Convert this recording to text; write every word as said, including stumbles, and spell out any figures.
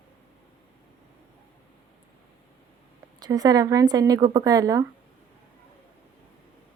చూసారా ఫ్రెండ్స్ ఎన్ని గుబ్బకాయలు.